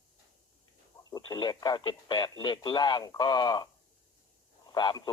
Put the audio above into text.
ชุดที่เลข978เลขล่างก็ 30